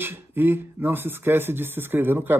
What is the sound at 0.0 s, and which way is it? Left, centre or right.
Speech, right.